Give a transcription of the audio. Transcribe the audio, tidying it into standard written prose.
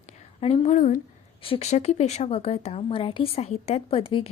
आणि म्हणून शिक्षकी पेशा वगळता मराठी साहित्यात पदवी.